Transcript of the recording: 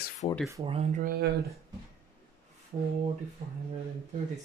4400, 4436.